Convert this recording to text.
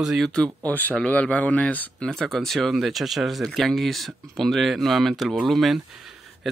De YouTube, os saluda el Vagones. En esta canción de Chácharas del Tianguis pondré nuevamente el volumen.